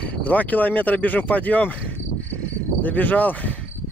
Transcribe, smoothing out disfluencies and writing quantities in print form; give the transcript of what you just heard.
2 километра бежим в подъем. Добежал.